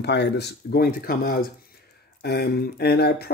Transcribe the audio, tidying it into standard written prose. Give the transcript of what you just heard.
Empire that's going to come out. And I